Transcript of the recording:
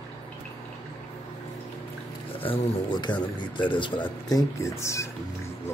I don't know what kind of meat that is, but I think it's meatloaf.